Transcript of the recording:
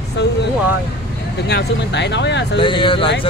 Sư đúng rồi. Chừng nào sư Minh Tuệ nói sư thì là.